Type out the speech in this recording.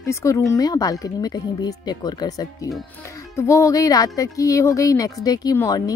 इसको रूम में या बालकनी में कहीं भी डेकोर कर सकती हूँ। तो वो हो गई रात तक की, ये हो गई नेक्स्ट डे की मॉर्निंग।